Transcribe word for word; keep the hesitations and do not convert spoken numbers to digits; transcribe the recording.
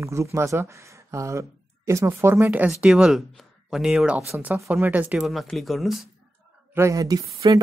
ग्रुपमा छ। यसमा format as table भन्ने एउटा अप्सन छ। फर्मेट एज टेबलमा क्लिक गर्नुहोस् र यहाँ डिफ्रेन्ट।